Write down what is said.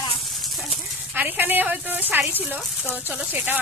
আর এখানে হয়তো শাড়ি ছিল, তো চলো সেটাও।